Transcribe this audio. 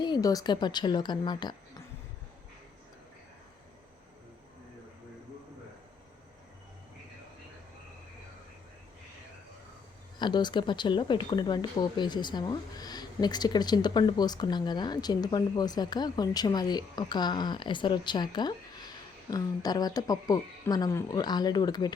దోసకాయ పచ్చళ్ళలోకి అనమాట. ఆ దోసకాయ పచ్చళ్ళలో పెట్టుకున్నటువంటి పోపు వేసేసాము. నెక్స్ట్ ఇక్కడ చింతపండు పోసుకున్నాం కదా, చింతపండు పోసాక కొంచెం అది ఒక ఎసరు వచ్చాక తర్వాత పప్పు మనం ఆల్రెడీ ఉడకబెట్టుకున్న.